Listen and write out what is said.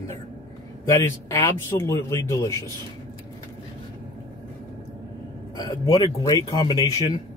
There. That is absolutely delicious. What a great combination.